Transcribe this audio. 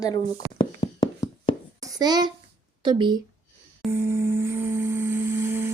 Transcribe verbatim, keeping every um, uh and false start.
Подарунок. Все тобі.